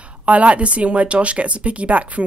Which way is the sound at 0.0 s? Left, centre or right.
Right.